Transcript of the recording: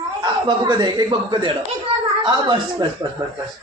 આ બાપુ કરી દે, એક બાપુ કરી દે હેડો. હા, બસ બસ બસ બસ બસ.